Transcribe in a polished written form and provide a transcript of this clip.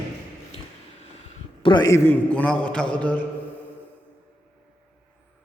Bura evin qonaq otağıdır.